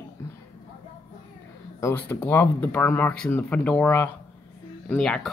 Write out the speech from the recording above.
Notice the glove, the burn marks, and the fedora, and the.